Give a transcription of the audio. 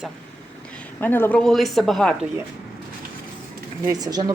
У мене лаврового листя багато є. Дивіться, вже.